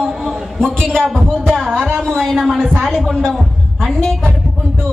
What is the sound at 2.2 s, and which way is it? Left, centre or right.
A man's voice, centre.